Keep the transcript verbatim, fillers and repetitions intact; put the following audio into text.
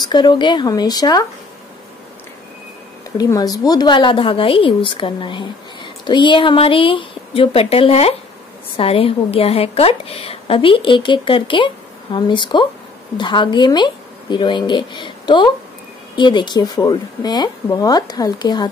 करोगे, हमेशा थोड़ी मजबूत वाला धागा ही यूज करना है। तो ये हमारी जो पेटल है सारे हो गया है कट। अभी एक एक करके हम इसको धागे में पिरोएंगे। तो ये देखिए फोल्ड, मैं बहुत हल्के हाथ।